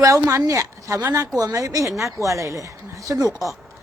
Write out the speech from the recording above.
12 month เนี่ยถามว่าน่ากลัวไหมไม่เห็นน่ากลัวอะไรเลย สนุกออก